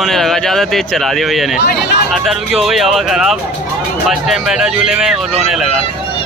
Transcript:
होने लगा, ज़्यादा तेज चला दिया भैया ने। अथर्व की हो गई हवा खराब, फर्स्ट टाइम बैठा झूले में और रोने लगा।